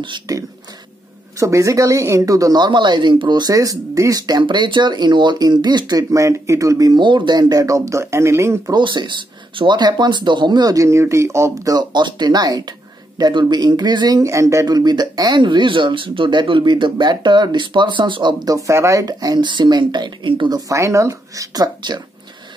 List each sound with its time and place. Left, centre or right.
0.3 s speech: right
2.6 s speech: right
3.5 s speech: right
4.2 s speech: right
6.1 s speech: right
6.9 s speech: right
8.7 s speech: right
10.8 s speech: right
13.2 s speech: right
14.2 s speech: right
14.7 s speech: right
18.5 s speech: right
19.0 s speech: right
20.5 s speech: right